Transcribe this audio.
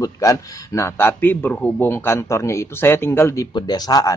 Kan. Nah, tapi berhubung kantornya itu saya tinggal di pedesaan.